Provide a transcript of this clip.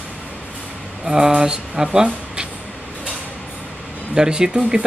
Dari situ kita